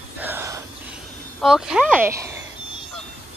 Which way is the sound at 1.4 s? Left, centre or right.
Centre.